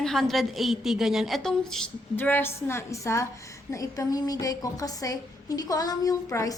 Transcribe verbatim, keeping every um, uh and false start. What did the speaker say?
hundred eighty, ganyan. Etong dress na isa na ipamimigay ko kasi hindi ko alam yung price.